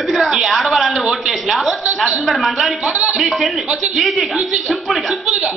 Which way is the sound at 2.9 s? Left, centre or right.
Right.